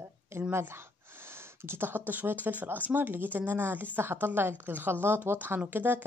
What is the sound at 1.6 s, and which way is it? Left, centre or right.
Speech, right.